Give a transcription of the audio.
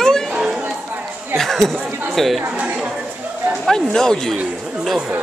Hey. I know you. I know her.